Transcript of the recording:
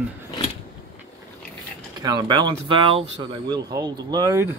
Counterbalance valve, so they will hold the load.